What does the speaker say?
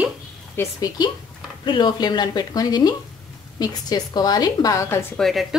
రెసిపీకి. ఇప్పుడు లో ఫ్లేమ్లో పెట్టుకొని దీన్ని మిక్స్ చేసుకోవాలి బాగా కలిసిపోయేటట్టు.